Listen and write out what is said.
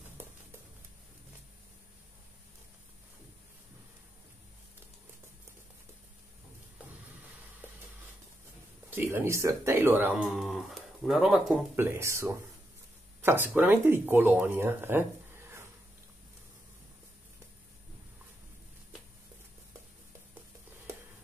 Sì, la Mr. Taylor ha un aroma complesso. Sa sicuramente di colonia, eh?